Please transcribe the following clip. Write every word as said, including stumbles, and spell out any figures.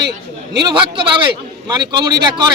নিরপেক্ষভাবে মানে কমিটিটা করে।